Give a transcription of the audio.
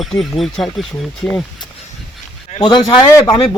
কি বলছে আর কি শুনছি। প্রধান সাহেব, আমি।